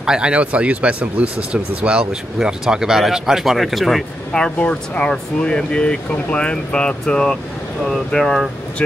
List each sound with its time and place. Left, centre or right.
0.0 s speech: centre
4.3 s speech: centre